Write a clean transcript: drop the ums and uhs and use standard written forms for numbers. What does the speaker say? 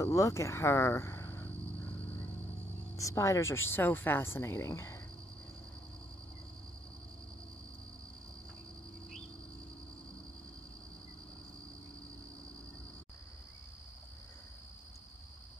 Look at her. Spiders are so fascinating.